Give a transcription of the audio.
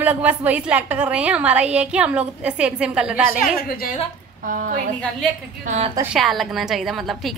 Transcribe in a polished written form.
लोग बस वही सिलेक्ट कर रहे हैं। हमारा ये है कि हम लोग same same colour डालेंगे। कोई नहीं गल्ल। हाँ, तो शैल लगना चाहिए मतलब, ठीक।